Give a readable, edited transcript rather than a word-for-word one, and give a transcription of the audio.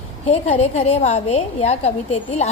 हे खरे खरे व्हावे या कवितेतील.